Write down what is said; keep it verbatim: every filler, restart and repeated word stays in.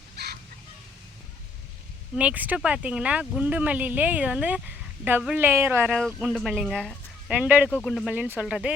Next பார்த்தீங்கன்னா குண்டு மல்லிலே இது வந்து டபுள் லேயர் வர குண்டு மல்லிங்க, ரெண்டு அடுக்கு குண்டு மல்லின்னு சொல்கிறது.